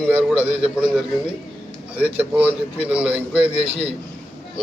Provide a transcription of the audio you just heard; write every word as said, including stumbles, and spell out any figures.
గారు కూడా అదే చెప్పడం జరిగింది. అదే చెప్పమని చెప్పి నన్ను ఎంక్వైరీ చేసి.